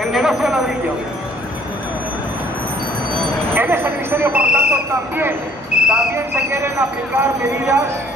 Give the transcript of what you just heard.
El negocio del ladrillo. En este ministerio, por lo tanto, también se quieren aplicar medidas.